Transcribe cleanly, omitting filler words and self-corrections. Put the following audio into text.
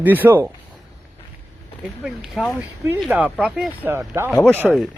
দিছো? Ich bin Schauspieler, Professor, Doctor. অবশ্যই।